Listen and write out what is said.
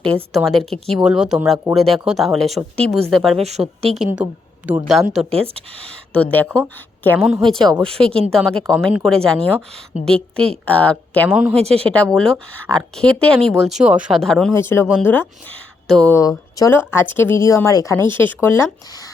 Test, তোমাদেরকে কি বলবো, তোমরা করে দেখো তাহলে সত্যিই বুঝতে পারবে, সত্যিই কিন্তু দুর্দান্ত টেস্ট। তো দেখো কেমন হয়েছে অবশ্যই কিন্তু আমাকে কমেন্ট করে জানিও, দেখতে কেমন হয়েছে সেটা বলো। আর খেতে আমি বলছি অসাধারণ হয়েছিল বন্ধুরা। তো চলো আজকে ভিডিও আমার এখানেই শেষ করলাম।